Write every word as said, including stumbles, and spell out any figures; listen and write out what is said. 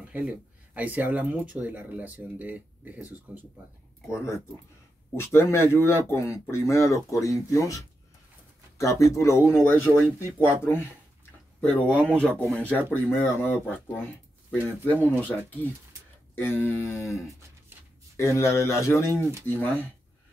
Evangelio. Ahí se habla mucho de la relación de, de Jesús con su Padre. Correcto. Usted me ayuda con Primera de los Corintios, capítulo uno, verso veinticuatro, pero vamos a comenzar primero, amado pastor. Penetrémonos aquí en, en la relación íntima.